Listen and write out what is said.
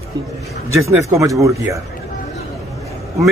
जिसने इसको मजबूर किया।